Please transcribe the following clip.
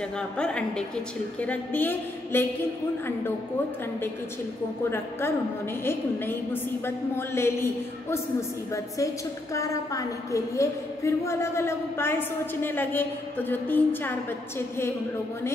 जगह पर अंडे के छिलके रख दिए। लेकिन उन अंडों को, अंडे के छिलकों को रखकर उन्होंने एक नई मुसीबत मोल ले ली। उस मुसीबत से छुटकारा पाने के लिए फिर वो अलग अलग उपाय सोचने लगे। तो जो 3-4 बच्चे थे उन लोगों ने।